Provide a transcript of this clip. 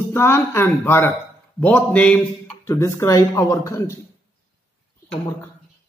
Hindustan and Bharat, both names to describe our country. Homework.